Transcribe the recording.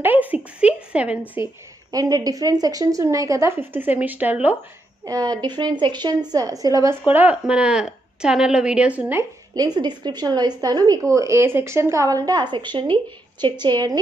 ఉంటాయి, 6C, 7C. And different sections ఉన్నాయి కదా ఫిఫ్త్ సెమిస్టర్లో. Different sections syllabus కూడా మన ఛానల్లో వీడియోస్ ఉన్నాయి, లింక్స్ డిస్క్రిప్షన్లో ఇస్తాను. మీకు ఏ సెక్షన్ కావాలంటే ఆ సెక్షన్ని చెక్ చేయండి.